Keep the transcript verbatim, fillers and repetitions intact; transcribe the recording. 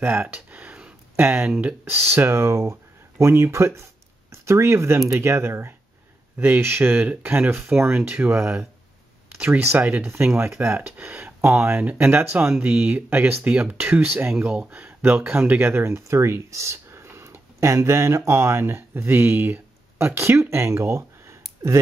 That. And so when you put three of them together, they should kind of form into a three-sided thing like that. On, and that's on the, I guess, the obtuse angle, they'll come together in threes. And then on the acute angle,